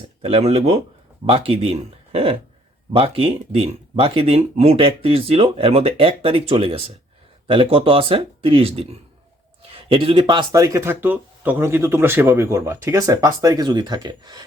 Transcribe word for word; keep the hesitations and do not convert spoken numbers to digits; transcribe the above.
তাহলে আমরা লিখবো বাকি দিন। হ্যাঁ, বাকি দিন, বাকি দিন মোট একত্রিশ ছিল, এর মধ্যে এক তারিখ চলে গেছে, তাহলে কত আছে? তিরিশ দিন। এটি যদি পাঁচ তারিখে থাকতো তখন কিন্তু তোমরা সেভাবেই করবা, ঠিক আছে? পাঁচ তারিখে যদি থাকে।